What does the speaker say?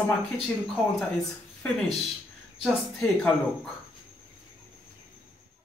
My kitchen counter is finished. Just take a look.